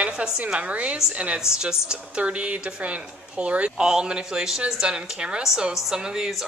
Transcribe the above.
Manifesting Memories, and it's just 30 different Polaroids. All manipulation is done in camera, so some of these